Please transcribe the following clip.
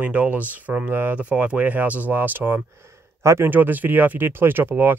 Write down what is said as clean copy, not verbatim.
From the 5 warehouses last time. Hope you enjoyed this video. If you did, please drop a like.